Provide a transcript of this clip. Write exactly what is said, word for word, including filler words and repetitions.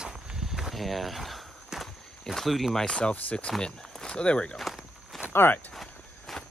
And including myself, six men. So there we go. All right.